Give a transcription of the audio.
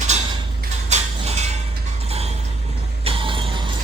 (no speech)